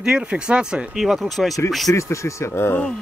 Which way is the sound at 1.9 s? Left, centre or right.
Left.